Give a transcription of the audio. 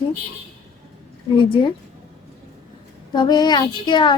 এই যে, তবে আজকে।